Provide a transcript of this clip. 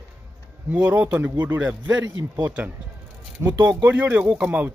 Muoroto nĩguo ũndũ ũrĩa very important. Mũtongoria ũrĩa ũgũka.